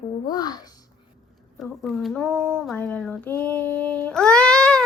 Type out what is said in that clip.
우와, 씨. 은호, 마이멜로디. 으!